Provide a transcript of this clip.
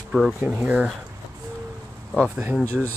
Broken here off the hinges.